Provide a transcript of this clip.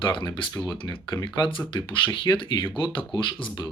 Ударний безпілотник камікадзе типу «Шахед», і його також збили.